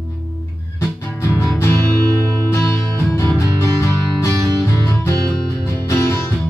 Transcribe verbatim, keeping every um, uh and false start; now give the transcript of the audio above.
(no speech)